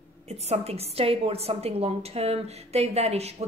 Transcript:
It's something stable, it's something long-term. They vanish, or